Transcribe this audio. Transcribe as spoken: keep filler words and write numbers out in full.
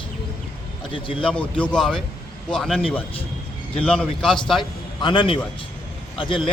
આજે જિલ્લામાં ઉદ્યોગો આવે, બહુ આનંદની વાત છે. જિલ્લાનો વિકાસ થાય, આનંદની વાત છે. આજે.